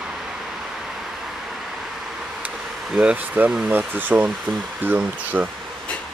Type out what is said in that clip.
Jestem na 10. Piętrze.